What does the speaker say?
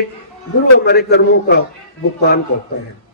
गुरु हमारे कर्मों का भुगतान करता है।